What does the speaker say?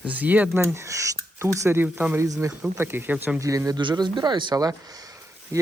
З'єднань, штуцерів там різних, ну таких. Я в цьому ділі не дуже розбираюся, але.